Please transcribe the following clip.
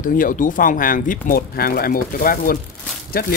Thương hiệu Tú Phong, hàng VIP 1, hàng loại 1 cho các bác luôn. Chất liệu.